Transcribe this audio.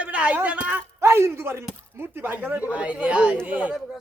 বেটা আইতা না। এই হিন্দু বাড়ি মূর্তি ভাঙ্গা যাইবো। আই রে, আই রে।